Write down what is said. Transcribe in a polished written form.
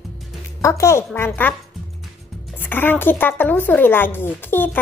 Oke, mantap. Sekarang kita telusuri lagi. Kita